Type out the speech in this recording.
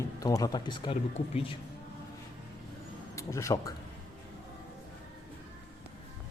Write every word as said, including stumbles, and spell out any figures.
To można takie skarby kupić, że szok.